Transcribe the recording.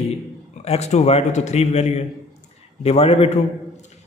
x2 y2 तो 3 value है, divided by 2।